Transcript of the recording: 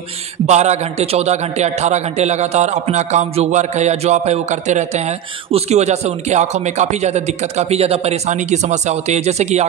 12 घंटे, 14 घंटे, 18 घंटे लगातार अपना काम जो वर्क है या जॉब है वो करते रहते हैं। उसकी वजह से उनके आँखों में काफ़ी ज़्यादा दिक्कत, काफ़ी ज़्यादा परेशानी की समस्या होती है। जैसे कि।